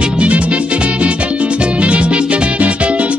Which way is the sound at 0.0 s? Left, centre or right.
Right.